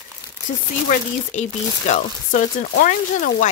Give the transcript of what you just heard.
to see where these ABs go. So it's an orange and a white.